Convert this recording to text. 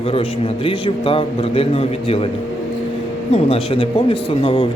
Вирощування дріжджів та бродильного відділення. Ну, вона ще не повністю.